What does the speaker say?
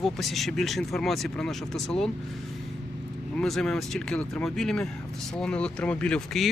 В описі ще більше інформації про наш автосалон. Ми займаємося тільки електромобілями. Автосалон електромобілів в Києві.